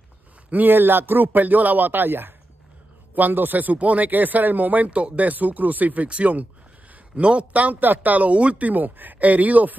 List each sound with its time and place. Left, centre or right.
0.5 s speech: right
6.0 s speech: right